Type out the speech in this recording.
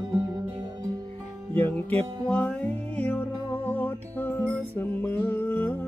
ยังเก็บไว้ รอเธอเสมอ